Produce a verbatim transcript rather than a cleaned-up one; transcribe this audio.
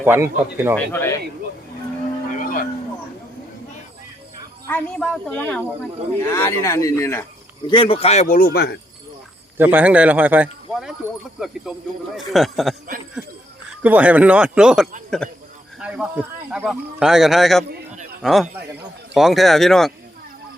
ขวัญครับพี่น้อง ไอ้มีเบ้าตัวละห้าหกห้าเจ็ด อ่านี่นะนี่นี่นะมันเช่นบ่ขายบ่รูปมา จะไปทางใดละหอยไฟ บ่แล้วจูมันเกิดขี้ตมจู ก็บอกให้มันนอนโลด ทายกันทายครับ เอาของแท้พี่น้อง